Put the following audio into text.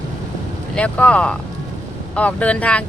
แล้วก็ ออกเดินทาง